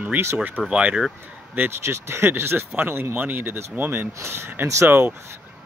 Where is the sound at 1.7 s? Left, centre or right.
Right.